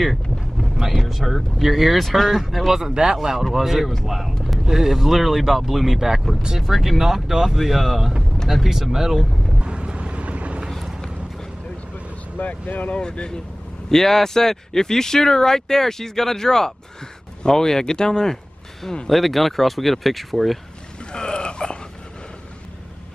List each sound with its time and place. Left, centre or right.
0.6 s speech: centre
2.7 s speech: right
3.2 s speech: centre
8.9 s speech: centre
9.6 s vehicle: right
12.4 s speech: left
12.9 s speech: left
13.8 s speech: centre
18.3 s a sound: centre
19.0 s speech: centre
21.1 s a sound: left